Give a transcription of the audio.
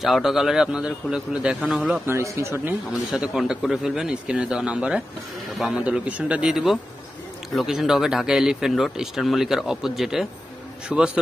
চারটা কালারে আপনাদের খুলে খুলে দেখানো হলো। আপনারা স্ক্রিনশট নিয়ে আমাদের সাথে কন্ট্যাক্ট করে ফেলবেন স্ক্রিনে দেওয়া নাম্বারে। তারপর আমাদের লোকেশনটা দিয়ে দিব। লোকেশনটা হবে ঢাকা elephant road, eastern মল্লিকার অপোজিটে, সুবাস্তু।